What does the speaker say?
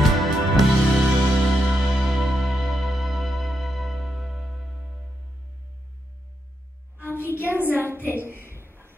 Աֆրիկյան զարդեր։